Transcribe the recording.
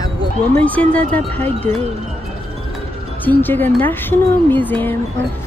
我们现在在排队进这个 National Museum of